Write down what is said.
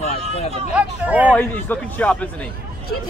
Oh, he's looking sharp, isn't he?